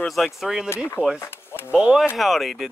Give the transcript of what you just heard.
There was like 3 in the decoys. Boy, howdy, did